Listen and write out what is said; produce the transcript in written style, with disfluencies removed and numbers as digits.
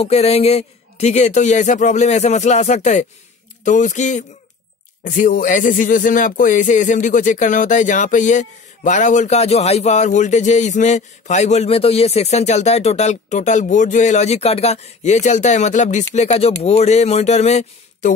Okay रहेंगे, ठीक है। तो ये ऐसा प्रॉब्लम, ऐसा मसला आ सकता है। तो उसकी ऐसे सिचुएशन में आपको ऐसे SMD को चेक करना होता है जहाँ पे ये 12 वोल्ट का जो high power voltage है, इसमें 5 वोल्ट में तो ये सेक्शन चलता है, टोटल बोर्ड जो है लॉजिक कार्ड का ये चलता है, मतलब डिस्प्ले का जो बोर्ड है मॉनिटर में, तो।